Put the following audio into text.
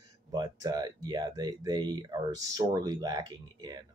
But yeah, they are sorely lacking in